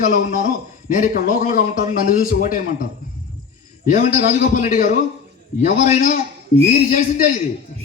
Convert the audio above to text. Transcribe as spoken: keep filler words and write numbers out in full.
ఉన్నాను, నేను ఇక్కడ లోకల్గా ఉంటాను, నన్ను చూసి ఓటేయమంటారు. ఏమంటే రాజగోపాల్ రెడ్డి గారు, ఎవరైనా మీరు చేసిందే ఇది.